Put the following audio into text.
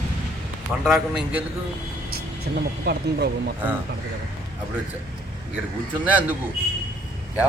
కొండ రాకుండా ఇంకెందుకు? చిన్న ముక్క పడుతుంది ప్రభు, మొత్తం పడదు కదా. అప్పుడు ఇక్కడ కూర్చుందే అందుకు.